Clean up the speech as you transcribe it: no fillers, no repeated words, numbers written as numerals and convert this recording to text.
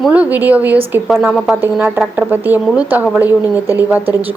முழு வீடியோவையும் ஸ்கிப் பண்ணாமல் பார்த்தீங்கன்னா டிராக்டர் பற்றிய முழு தகவலையும் நீங்கள் தெளிவாக தெரிஞ்சுக்க.